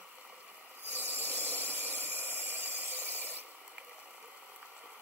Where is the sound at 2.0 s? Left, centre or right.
Right.